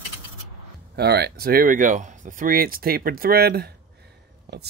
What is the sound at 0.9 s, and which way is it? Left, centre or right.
Speech, right.